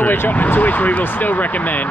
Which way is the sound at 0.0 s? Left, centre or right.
Left.